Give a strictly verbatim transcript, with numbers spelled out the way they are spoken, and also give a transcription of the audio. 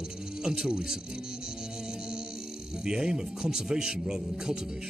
Until recently. With the aim of conservation rather than cultivation.